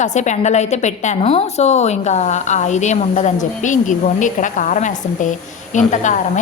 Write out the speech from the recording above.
కాసేపు ఎండలో అయితే పెట్టాను. సో ఇంకా ఇదేం ఉండదని చెప్పి ఇంక ఇదిగోండి ఇక్కడ కారం వేస్తుంటే ఇంత కారమే.